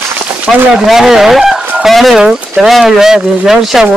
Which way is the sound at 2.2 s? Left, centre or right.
Centre.